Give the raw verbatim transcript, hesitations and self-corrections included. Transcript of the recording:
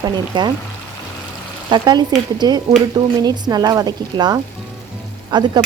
பண்ணியிருக்கேன். தக்காளி சேர்த்துட்டு ஒரு டூ மினிட்ஸ் நல்லா வதக்கிக்கலாம். அதுக்கப்புறம்.